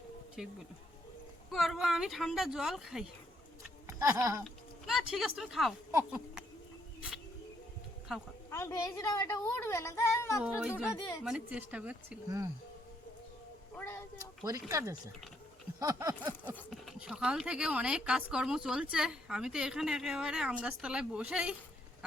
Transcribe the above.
ঠিক বলো। করবো আমি ঠান্ডা জল খাই। না ঠিক আছে, তুমি খাও খাও খাও। আমি ভেবেছিলাম এটা উঠবে না, তাই আমি মাত্র দুটো ওই জন্য, দিয়েছি। মানে চেষ্টা করছিলাম। উড়ে গেছে। পরীক্ষা দিয়েছে। সকাল থেকে অনেক কাজকর্ম চলছে। আমি তো এখানে একেবারে আম গাছতলায় বসেই।